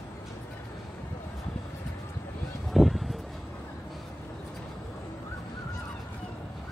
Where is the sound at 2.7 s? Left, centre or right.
Centre.